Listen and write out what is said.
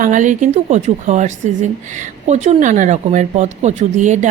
বাঙালির কিন্তু কচু খাওয়ার সিজন। কচুর নানা রকমের পদ, কচু দিয়ে।